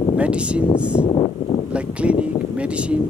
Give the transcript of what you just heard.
Medicines like clinic, medicine.